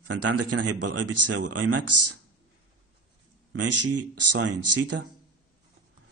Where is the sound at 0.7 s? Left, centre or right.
Right.